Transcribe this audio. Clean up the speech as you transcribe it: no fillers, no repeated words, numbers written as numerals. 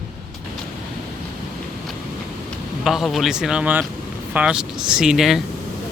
বাহুবলী সিনেমার ফার্স্ট সিনে।